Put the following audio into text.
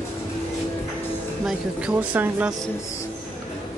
Michael Kors sunglasses.